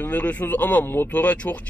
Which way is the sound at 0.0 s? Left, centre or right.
Left.